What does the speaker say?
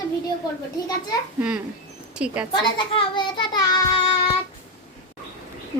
Video করবো, ঠিক আছে? হুম, ঠিক আছে। পরে দেখা হবে, টাটা।